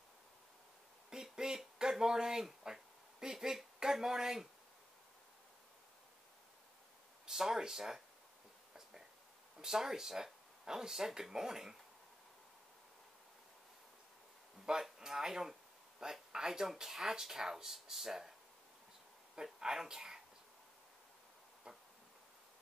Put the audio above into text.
Beep, beep, good morning. Like, beep, beep, good morning. Sorry, sir. That's better. I'm sorry, sir. I only said good morning. But I don't catch cows, sir. But I don't catch. But.